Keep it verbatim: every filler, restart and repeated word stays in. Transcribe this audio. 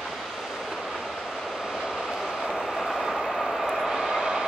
(no speech)